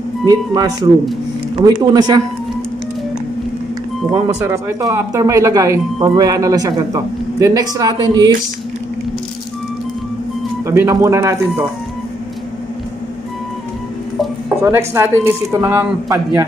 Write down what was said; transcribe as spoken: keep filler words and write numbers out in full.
Meat mushroom. Amoy tuna siya. Mukhang masarap. So, ito, after mailagay, pabayaan na lang siya ganito. Then next natin is, tabi na muna natin to. So next natin is ito na ang pad niya.